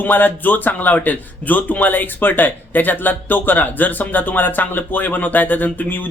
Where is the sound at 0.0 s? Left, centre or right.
Left.